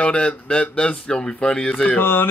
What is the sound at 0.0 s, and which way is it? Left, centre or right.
Speech, centre.